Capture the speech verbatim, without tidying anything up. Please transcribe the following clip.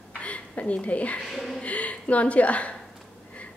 Bạn nhìn thấy ngon chưa ạ?